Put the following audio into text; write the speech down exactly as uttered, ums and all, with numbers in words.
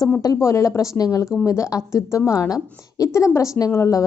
മുട്ടൽ പോലെയുള്ള പ്രശ്നങ്ങൾക്കും ഇത് അത്യുത്തമമാണ്. ഇത്തരം പ്രശ്നങ്ങളുള്ളവർ.